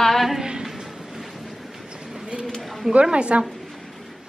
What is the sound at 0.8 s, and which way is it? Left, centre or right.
Train, centre.